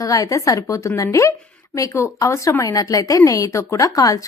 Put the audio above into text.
అయితే సరిపోతుందండి. మీకు అవసరమైనట్లయితే నెయ్యితో కూడా కాల్చు.